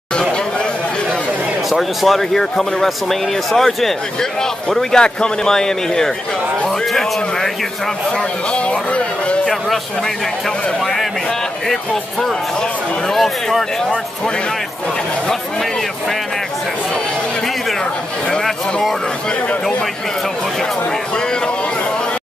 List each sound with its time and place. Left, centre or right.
1.7 s speech: centre
8.5 s speech: left
11.7 s speech: centre
18.4 s speech: centre